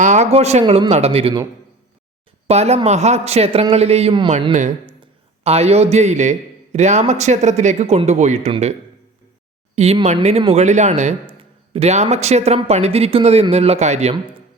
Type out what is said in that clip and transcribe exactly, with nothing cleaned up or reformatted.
ആഘോഷങ്ങളും നടന്നിരുന്നു. പല മഹാക്ഷേത്രങ്ങളിലെയും മണ്ണ് അയോധ്യയിലെ രാമക്ഷേത്രത്തിലേക്ക് കൊണ്ടുപോയിട്ടുണ്ട്. ഈ മണ്ണിന് മുകളിലാണ് രാമക്ഷേത്രം പണിതിരിക്കുന്നത് എന്നുള്ള കാര്യം.